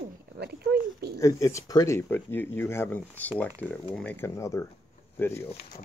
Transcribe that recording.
What a creepy. It's pretty, but you haven't selected it. We'll make another video.